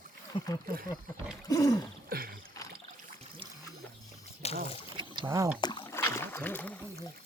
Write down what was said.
Wow.